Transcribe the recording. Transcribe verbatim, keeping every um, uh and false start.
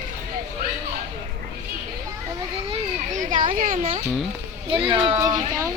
বাবা, জলের ভিতরে যাওয়া যায় না? হুম। জলের ভিতরে যাওয়া।